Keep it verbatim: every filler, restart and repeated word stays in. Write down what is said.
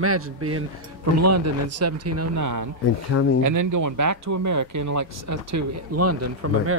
Imagine being from London in seventeen oh nine and coming and then going back to America and like uh, to London from Right. America.